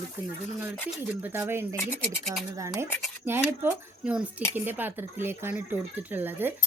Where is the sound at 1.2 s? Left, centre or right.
Right.